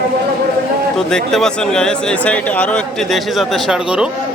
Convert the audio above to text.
তো দেখতে পাচ্ছেন গাইস, এই সাইডে আরও একটি দেশি জাতের ষাঁড় গরু।